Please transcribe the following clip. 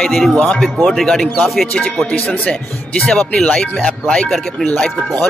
दे रही, वहाँ पे गॉड रिगार्डिंग काफ़ी अच्छे अच्छे कोटेशंस हैं जिसे आप अपनी लाइफ में अप्लाई करके अपनी लाइफ को बहुत।